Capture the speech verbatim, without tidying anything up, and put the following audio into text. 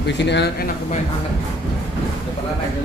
Di sini enak, enak lumayan hangat.